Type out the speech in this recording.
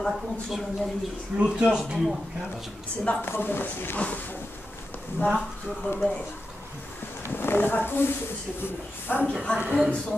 Raconte son analyse. L'auteur du bouquin. C'est Marthe Robert, c'est Marthe Robert. Elle raconte, c'est une femme qui raconte son